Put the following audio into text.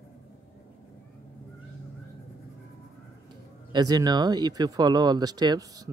As you know, if you follow all the steps,